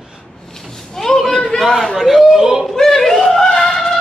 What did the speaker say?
Oh my God. Right now.